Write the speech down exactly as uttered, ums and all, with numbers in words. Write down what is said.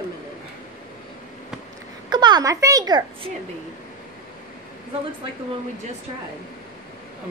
A minute. Come on, my fingers. Can't be. Because that looks like the one we just tried.